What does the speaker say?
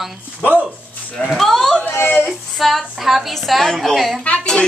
Both. Sad. Both? Sad, happy, sad. Okay. Happy.